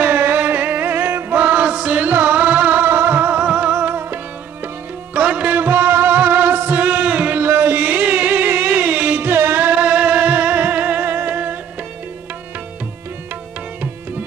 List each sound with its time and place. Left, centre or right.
0.0 s music: right
7.4 s music: right
9.3 s music: right